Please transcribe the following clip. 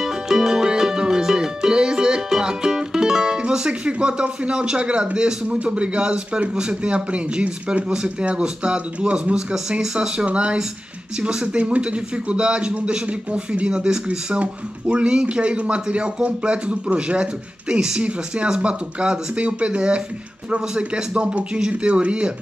1 e 2 e 3 e 4. E você que ficou até o final, te agradeço, muito obrigado, espero que você tenha aprendido, espero que você tenha gostado. Duas músicas sensacionais. Se você tem muita dificuldade, não deixa de conferir na descrição o link aí do material completo do projeto. Tem cifras, tem as batucadas, tem o PDF, para você que quer estudar um pouquinho de teoria.